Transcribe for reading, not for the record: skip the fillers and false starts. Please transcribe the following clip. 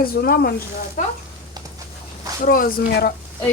Знизу на манжетах. Розмір.